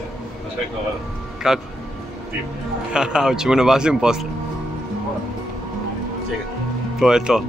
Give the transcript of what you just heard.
Znaš kakva voda? Kako? Divno. Hoćemo na bazen posle. Čekaj. To je to.